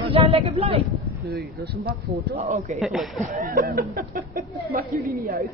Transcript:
Ze zijn lekker blij. Nee, dat is een bakfoto. Oh, oké, gelukkig. Maakt jullie niet uit.